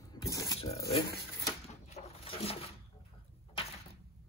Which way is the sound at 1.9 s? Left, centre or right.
Left.